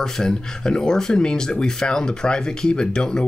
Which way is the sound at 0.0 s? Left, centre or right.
Centre.